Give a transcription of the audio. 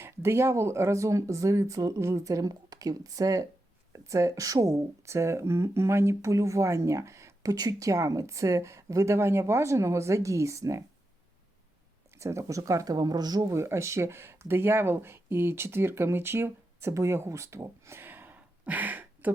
Диявол разом з лицарем кубків — це шоу, це маніпулювання почуттями, це видавання бажаного за дійсне. Це також карта вам розжовую, а ще диявол і четвірка мечів — це боягузтво.